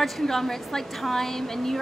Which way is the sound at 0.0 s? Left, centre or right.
Centre.